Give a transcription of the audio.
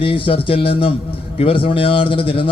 ചർച്ചിൽ നിന്നും ഗീവർഗീസ് പുണ്യാളന്റെ.